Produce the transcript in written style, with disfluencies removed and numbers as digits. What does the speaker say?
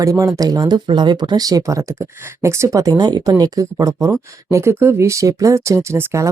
படிமான தையல் வந்து ஃபுல்லாகவே போட்டு ஷேப் வரதுக்கு. நெக்ஸ்ட்டு பார்த்தீங்கன்னா இப்போ நெக்குக்கு போட போகிறோம். நெக்குக்கு வி ஷேப்பில் சின்ன சின்ன ஸ்கேலப்.